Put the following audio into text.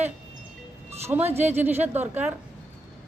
সময় যে জিনিসের দরকার।